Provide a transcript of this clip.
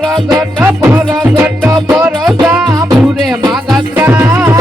પ્રગટ પરગટ પરસા પુરે માગત્રા.